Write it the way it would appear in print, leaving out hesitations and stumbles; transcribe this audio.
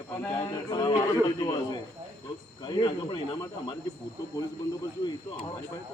પંચાયતે ઠરાવ આપી દીધો હશે તો કરી નાખો, પણ એના માટે અમારે જે પૂરતો પોલીસ બંદોબસ્ત જોઈએ એ તો અમારી પાસે.